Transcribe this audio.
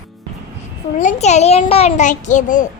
ഫുള്ളും ചെളിയുണ്ടോ ഉണ്ടാക്കിയത്.